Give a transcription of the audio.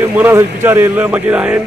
मनात विचार येयल्लो. मागीर हांवें.